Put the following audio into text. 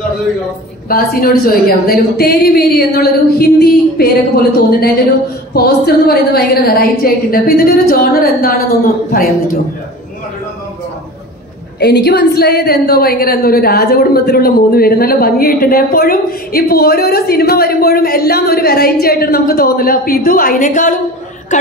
ബാസിനോട് ചോദിക്കാം. എന്തായാലും തേരി മേരി എന്നുള്ളൊരു ഹിന്ദി പേരൊക്കെ പോലെ തോന്നുന്നുണ്ട്. അതിന്റെ ഒരു പോസ്റ്റർ എന്ന് പറയുന്നത് ഭയങ്കര വെറൈറ്റി ആയിട്ടുണ്ട്. അപ്പൊ ഇതിന്റെ ഒരു ജോണർ എന്താണെന്നൊന്ന് പറയാൻ പറ്റുമോ? എനിക്ക് മനസ്സിലായത് എന്തോ ഭയങ്കര എന്തോ ഒരു രാജകുടുംബത്തിലുള്ള മൂന്ന് പേര് നല്ല ഭംഗിയായിട്ടുണ്ട്. എപ്പോഴും ഇപ്പൊ ഓരോരോ സിനിമ വരുമ്പോഴും എല്ലാം ഒരു വെറൈറ്റി ആയിട്ട് നമുക്ക് തോന്നില്ല. അപ്പൊ ഇതും അതിനേക്കാളും.